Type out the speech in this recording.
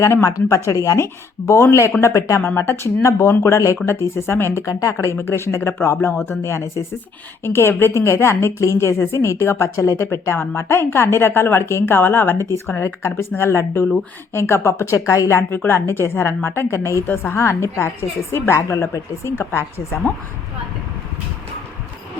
కానీ మటన్ పచ్చడి కానీ బోన్ లేకుండా పెట్టామన్నమాట. చిన్న బోన్ కూడా లేకుండా తీసేసాము, ఎందుకంటే అక్కడ ఇమిగ్రేషన్ దగ్గర ప్రాబ్లం అవుతుంది అనేసి. ఇంకా ఎవ్రీథింగ్ అయితే అన్ని క్లీన్ చేసేసి నీట్గా పచ్చళ్ళు అయితే పెట్టామన్నమాట. ఇంకా అన్ని రకాలు వాడికి ఏం కావాలో అవన్నీ తీసుకుని కనిపిస్తుంది కదా, లడ్డూలు, ఇంకా పప్పు చెక్క ఇలాంటివి కూడా అన్నీ చేశారనమాట. ఇంకా నెయ్యితో సహా అన్ని ప్యాక్ చేసేసి బ్యాగ్లలో పెట్టేసి ఇంకా ప్యాక్ చేసాము.